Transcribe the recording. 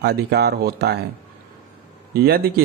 अधिकार होता है। यदि।